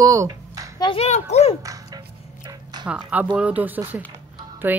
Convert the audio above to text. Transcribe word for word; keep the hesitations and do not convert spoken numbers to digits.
ओ कैसे रखूं? हाँ, अब बोलो दोस्तों से। तो।